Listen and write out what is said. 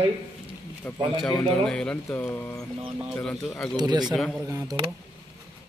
ତ 55 ରନ୍ ହେଇଗଲାଣି। ତ ଚାଲନ୍ତୁ ଆଗକୁ ଦେଖିବା। ସାର୍ଙ୍କର ଗାଁ ଦଳ।